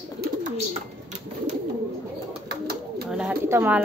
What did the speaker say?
So, lahat ito mga